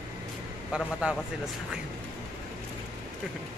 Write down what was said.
Para matakot sila sa akin.